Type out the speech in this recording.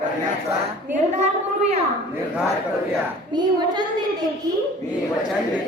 करण्याचा निर्धार करूया. निर्धार करूया. मी वचन देते की मी वचन.